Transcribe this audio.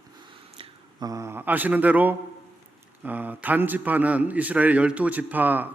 아시는 대로 단 지파는 이스라엘 12지파.